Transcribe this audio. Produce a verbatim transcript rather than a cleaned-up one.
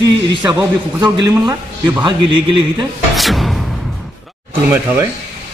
रिसाबाव बे क'क्राझाराव गेलेयोमोनला, बे बाहाय गेलेयै गेलेहैदों। खुलुमबाय थाबाय।